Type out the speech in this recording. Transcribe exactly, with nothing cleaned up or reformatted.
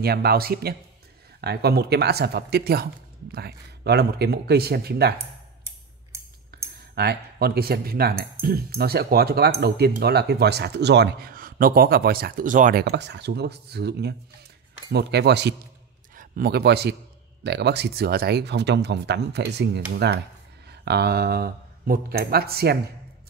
Em bao ship nhé. Đấy, còn một cái mã sản phẩm tiếp theo. Đấy, đó là một cái mẫu cây sen phím đàn. Đấy, con cây sen phím đàn này nó sẽ có cho các bác đầu tiên đó là cái vòi xả tự do này, nó có cả vòi xả tự do để các bác xả xuống các bác sử dụng nhé. Một cái vòi xịt, một cái vòi xịt để các bác xịt rửa giấy phòng trong phòng tắm vệ sinh của chúng ta này. À, một cái bát sen này.